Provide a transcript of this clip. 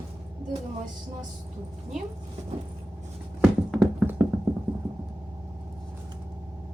Дивимось наступні.